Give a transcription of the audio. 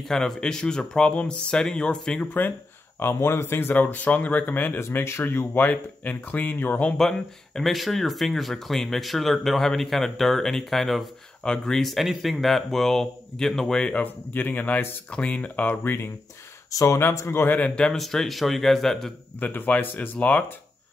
Kind of issues or problems setting your fingerprint, one of the things that I would strongly recommend is make sure you wipe and clean your home button and make sure your fingers are clean. Make sure they don't have any kind of dirt, any kind of grease, anything that will get in the way of getting a nice clean reading. So now I'm just going to go ahead and demonstrate, show you guys that the device is locked.